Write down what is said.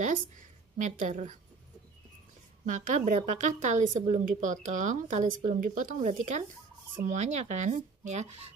Meter. Maka berapakah tali sebelum dipotong? Tali sebelum dipotong berarti kan semuanya kan ya.